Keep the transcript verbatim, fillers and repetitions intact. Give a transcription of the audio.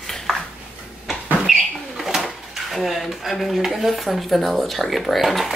And then I've been drinking the French Vanilla Target brand.